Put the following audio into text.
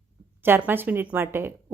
4-5 minute માટે.